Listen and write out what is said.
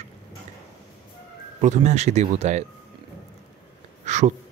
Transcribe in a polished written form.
প্রথমে আসি দেবতায়। সত্য।